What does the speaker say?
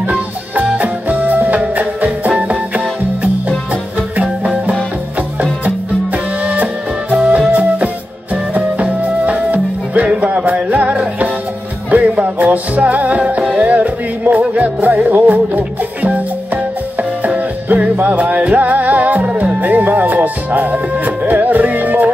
Ven a bailar, ven a gozar el ritmo que traigo yo. Ven a bailar, ven a gozar el ritmo.